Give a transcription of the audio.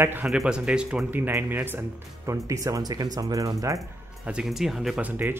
At 100%, 29 minutes and 27 seconds, somewhere around that. As you can see, 100%.